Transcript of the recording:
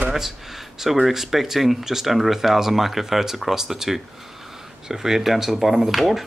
So we're expecting just under 1,000 microfarads across the two. So if we head down to the bottom of the board.